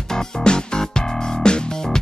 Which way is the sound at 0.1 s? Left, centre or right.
Left.